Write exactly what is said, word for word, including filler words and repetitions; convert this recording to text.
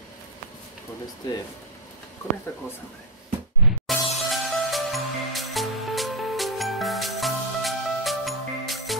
Con este, con esta cosa, hombre.